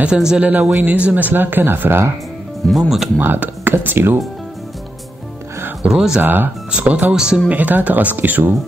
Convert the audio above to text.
ነተን ዘለላ ወይኒ ዝመስላ ከናፍራ ምሙጥማጥ ቀጺሉ። ሮዛ ጾታዊ ስምዒታ ተቐስቂሱ።